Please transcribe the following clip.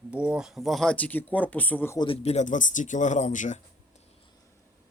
Бо вага тільки корпусу виходить біля 20 кг вже.